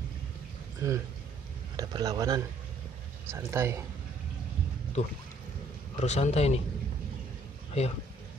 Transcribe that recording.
Ada perlawanan. Santai. Tuh, harus santai nih. Ayo.